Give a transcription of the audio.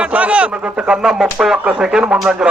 జత కన్నా 31 సెకండ్ ముందంజలో.